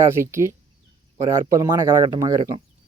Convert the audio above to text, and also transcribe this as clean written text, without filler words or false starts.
ராசிக்கு ஒரு அற்புதமான காலகட்டமாக இருக்கும்.